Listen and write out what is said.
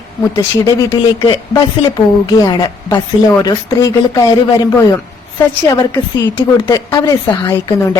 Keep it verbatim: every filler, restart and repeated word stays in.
മുത്തശ്ശിയുടെ വീട്ടിലേക്ക് ബസ്സിൽ പോവുകയാണ്. ബസ്സിലെ ഓരോ സ്ത്രീകൾ കയറി വരുമ്പോഴും സച്ചി അവർക്ക് സീറ്റ് കൊടുത്ത് അവരെ സഹായിക്കുന്നുണ്ട്.